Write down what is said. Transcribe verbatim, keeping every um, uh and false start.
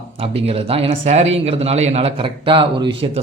அப்படிங்கிறது தான். ஏன்னா சாரீங்கிறதுனால என்னால் கரெக்டாக ஒரு விஷயத்தை.